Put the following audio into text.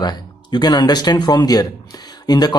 रहा है। You can understand from there in the.